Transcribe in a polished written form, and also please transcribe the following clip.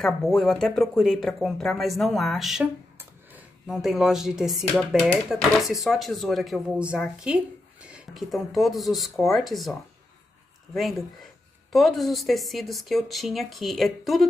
Acabou, eu até procurei pra comprar, mas não acha. Não tem loja de tecido aberta. Trouxe só a tesoura que eu vou usar aqui. Aqui estão todos os cortes, ó. Tá vendo? Todos os tecidos que eu tinha aqui. É tudo.